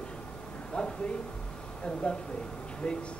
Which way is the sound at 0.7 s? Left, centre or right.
Centre.